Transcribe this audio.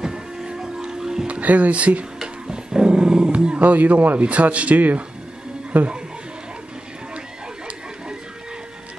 Hey, Lacey. Oh, you don't want to be touched, do you?